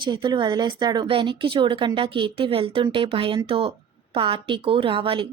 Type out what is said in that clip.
చేతులు వదిలేస్తాడు. వెనక్కి చూడకుండా కీర్తి వెళ్తుంటే భయంతో పార్టీకు రావాలి.